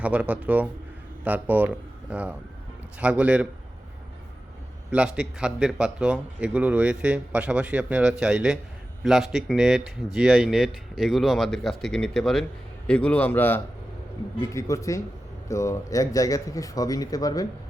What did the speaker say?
খাবার পাত্র, তারপর ছাগলের প্লাস্টিক খাদ্যের পাত্র, এগুলো রয়েছে। পাশাপাশি আপনারা চাইলে plastic net, GI net এগুলো আমাদের কাছ থেকে নিতে পারেন। এগুলো আমরা বিক্রি করছি। তো এক জায়গা থেকে সবই নিতে পারবেন।